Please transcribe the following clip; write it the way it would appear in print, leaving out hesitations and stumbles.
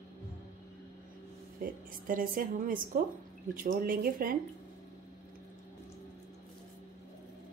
फिर इस तरह से हम इसको निचोड़ लेंगे फ्रेंड।